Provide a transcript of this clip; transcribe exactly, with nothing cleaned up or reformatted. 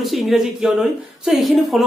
ইংৰাজী কিয় নোৱাৰিম? চ' সেইখিনি ফ'ল'।